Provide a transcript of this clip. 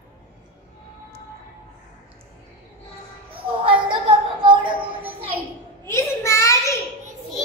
Oh, the Papa powder go the side. It's magic.